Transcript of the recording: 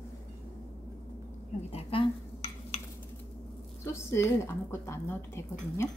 여기다가 소스 아무것도 안 넣어도 되거든요.